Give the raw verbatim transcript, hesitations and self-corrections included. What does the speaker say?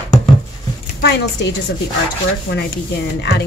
final stages of the artwork when I begin adding.